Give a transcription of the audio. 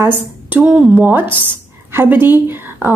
Has two modes, ꯍꯥꯏꯕꯗꯤ।